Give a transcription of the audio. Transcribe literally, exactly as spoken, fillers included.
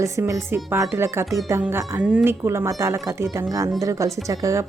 కలిసిమెలిసి పార్టీలకు అతీతంగా, అన్ని కుల మతాలకు అతీతంగా అందరూ కలిసి చక్కగా.